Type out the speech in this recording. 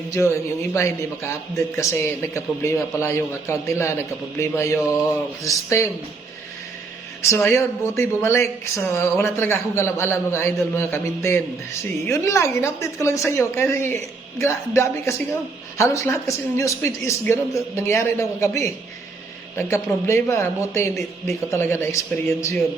Yung iba hindi maka-update kasi nagka-problema pala yung account nila, nagka-problema yung system. So ayun, buti bumalik. So wala talaga akong alam-alam, mga idol, mga kamintin. Yun lang, in-update ko lang sa iyo kasi dami kasi nga, halos lahat kasi ng news page is ganun nangyari daw kagabi. Nagka-problema, buti hindi ko talaga na-experience yun.